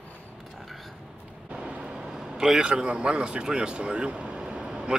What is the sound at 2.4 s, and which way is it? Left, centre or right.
Speech, centre.